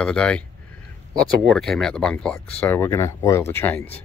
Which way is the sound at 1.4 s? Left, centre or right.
Centre.